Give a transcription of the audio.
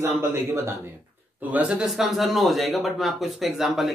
Example देके बताने हैं। तो वैसे तो इसका आंसर नो हो जाएगा, बट मैं आपको इसका एग्जांपल।